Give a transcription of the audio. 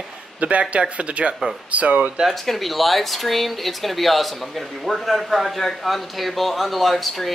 The back deck for the Jetboat. So that's going to be live streamed. It's going to be awesome. I'm going to be working on a project on the table, on the live stream.